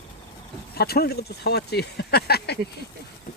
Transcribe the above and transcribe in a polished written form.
4,000원 주고 또 사왔지.